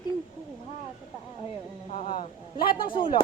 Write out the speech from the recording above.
Kuha sa taas. Oo. Lahat ng sulok.